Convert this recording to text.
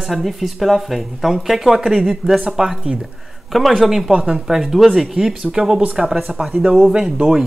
Difícil pela frente. Então, o que é que eu acredito dessa partida? Como é um jogo importante para as duas equipes, o que eu vou buscar para essa partida é o over 2.